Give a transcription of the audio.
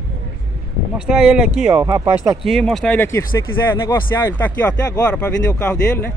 Vou mostrar ele aqui, ó. O rapaz tá aqui, mostrar ele aqui. Se você quiser negociar, ele tá aqui, ó, até agora para vender o carro dele, né?